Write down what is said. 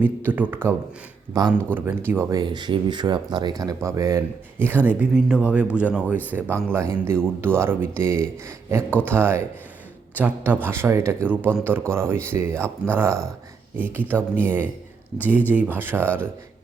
মৃত্যু টোটকা বান করবেন কিভাবে সে বিষয়ে আপনারা এখানে পাবেন। এখানে বিভিন্নভাবে বোঝানো হয়েছে, বাংলা, হিন্দি, উর্দু, আরবিতে, এক কথায় চারটা ভাষায় এটাকে রূপান্তর করা হয়েছে। আপনারা এই কিতাব নিয়ে যে যেই ভাষার।